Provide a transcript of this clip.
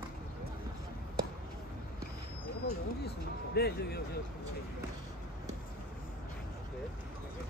네, 저기.